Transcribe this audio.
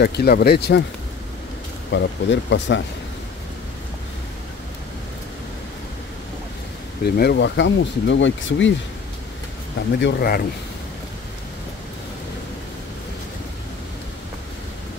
Aquí la brecha para poder pasar. Primero bajamos y luego hay que subir. Está medio raro.